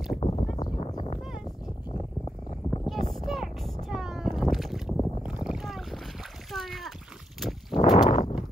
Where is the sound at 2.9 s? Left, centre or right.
Centre.